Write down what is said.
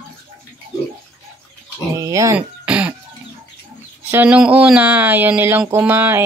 Ayan. So, nung una, ayaw nilang kumain.